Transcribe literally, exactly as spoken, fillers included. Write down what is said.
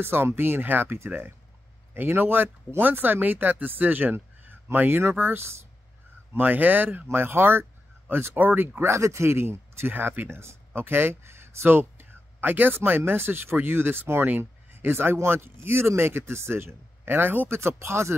On being happy today. And you know what? Once I made that decision, my universe, my head, my heart is already gravitating to happiness, okay? So I guess my message for you this morning is I want you to make a decision. And I hope it's a positive